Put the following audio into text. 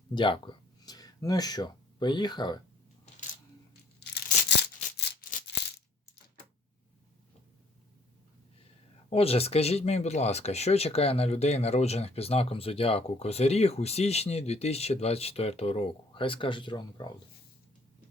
Дякую. Ну що, поїхали? Отже, скажіть мені, будь ласка, що чекає на людей, народжених під знаком зодіаку Козеріг у січні 2024 року? Хай скажуть ровно правду.